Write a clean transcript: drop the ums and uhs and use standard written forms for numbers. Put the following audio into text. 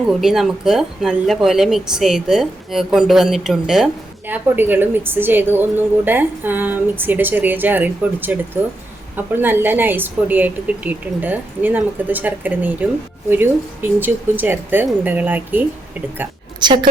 കൂടി നമുക്ക് നല്ല പോലെ മിക്സ് ചെയ്ത് കൊണ്ടുവന്നിട്ടുണ്ട്. എല്ലാ പൊടികളും മിക്സ് ചെയ്ത് ഒന്നും കൂടെ മിക്സിയുടെ ചെറിയ ജാറിൽ പൊടിച്ചെടുത്തു. അപ്പോൾ നല്ല നൈസ് പൊടിയായിട്ട് കിട്ടിയിട്ടുണ്ട്. ഇനി നമുക്കിത് ശർക്കര നീരും ഒരു പിഞ്ചുപ്പും ചേർത്ത് ഉണ്ടകളാക്കി എടുക്കാം. ചക്ക.